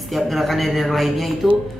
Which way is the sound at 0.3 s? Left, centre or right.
Centre.